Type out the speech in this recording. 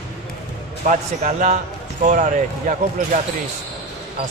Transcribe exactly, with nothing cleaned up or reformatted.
Πάτησε καλά, σκόραρε. Κυριακόπουλος για τρεις.